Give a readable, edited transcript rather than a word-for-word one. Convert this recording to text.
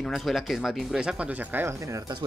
Tiene una suela que es más bien gruesa, cuando se acabe vas a tener harta suela.